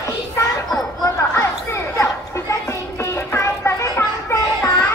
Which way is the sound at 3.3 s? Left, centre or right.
Left.